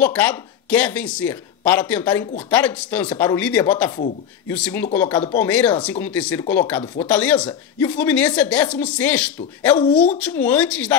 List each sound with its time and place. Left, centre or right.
0.0 s a woman's voice: centre